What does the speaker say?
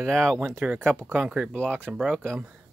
It out, went through a couple concrete blocks and broke them.